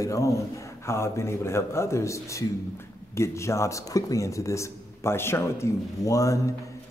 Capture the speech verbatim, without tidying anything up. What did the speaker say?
Later on, how I've been able to help others to get jobs quickly into this by sharing with you one.